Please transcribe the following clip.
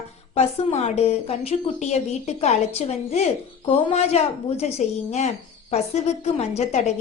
பசுமாடு கன்றுக்குட்டிய வீட்டுக்கு அழைச்சு வந்து கோமாஜா பூஜை செய்யுங்க. பசுவுக்கு மஞ்சள் தடவி.